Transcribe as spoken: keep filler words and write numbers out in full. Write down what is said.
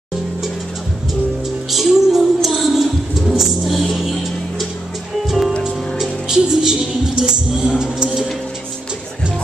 Più lontano mi stai, più vicino ti sento.